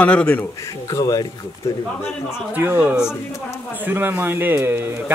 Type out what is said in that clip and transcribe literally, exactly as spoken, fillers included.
भनेर दिनु? कबाडीको त्यो सुरुमा मैले।